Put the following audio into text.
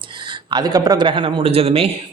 அதுக்கப்புறம் கிரகணம் முடிஞ்சதுமே